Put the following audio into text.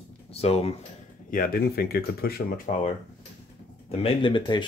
So yeah, I didn't think it could push so much power. The main limitation